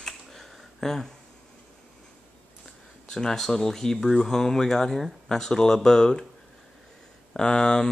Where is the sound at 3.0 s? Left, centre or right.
Centre.